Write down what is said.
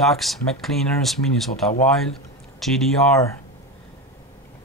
Ducks, McCleaners, Minnesota Wild, GDR.